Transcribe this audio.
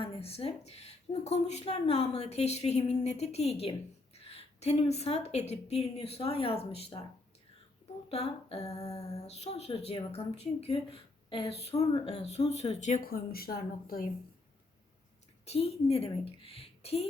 Tanesi. Şimdi komuşlar namını teşrihi minneti tigi. Tenimsat edip bir nüsha yazmışlar. Burada son sözcüğe bakalım. Çünkü son sözcüğe koymuşlar noktayı. T ne demek? T.